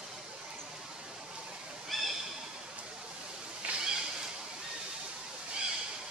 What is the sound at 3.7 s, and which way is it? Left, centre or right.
Cat, right.